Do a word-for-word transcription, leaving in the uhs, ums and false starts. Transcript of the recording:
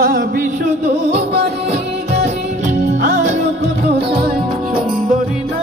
ভাবি শুধু বাড়ি গাড়ি আরো কত চাই সুন্দরী।